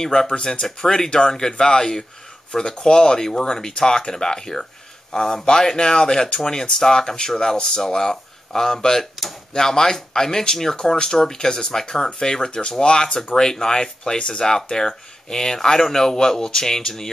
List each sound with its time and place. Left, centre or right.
0.0 s speech: centre